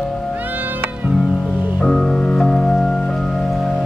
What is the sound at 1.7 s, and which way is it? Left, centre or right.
Music, centre.